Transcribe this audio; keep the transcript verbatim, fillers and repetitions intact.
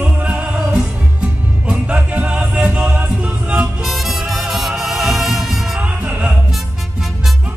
Contágialas de todas tus locuras. Mátalas.